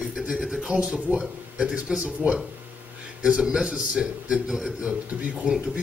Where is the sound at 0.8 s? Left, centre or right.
Right.